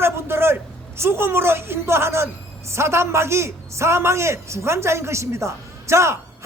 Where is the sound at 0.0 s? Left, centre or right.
Right.